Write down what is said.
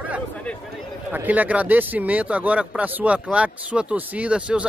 Aquele agradecimento agora para sua claque, sua torcida, seus